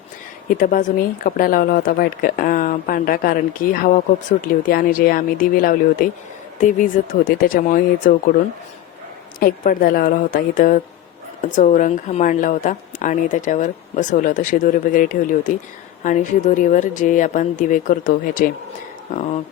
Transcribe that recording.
इथं बाजूनी कपडा लावला होता व्हाईट पांढरा, कारण की हवा खूप सुटली होती आणि जे आम्ही दिवे लावले होते ते विजत होते, त्याच्यामुळे हे चौकडून एक पडदा लावला होता. इथं चौरंग मांडला होता आणि त्याच्यावर बसवलं होतं, शिदोरी वगैरे ठेवली होती. आणि शिदोरीवर जे आपण दिवे करतो ह्याचे.